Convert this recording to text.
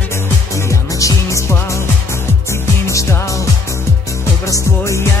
Я ночей не спал, о тебе мечтал, образ твой я.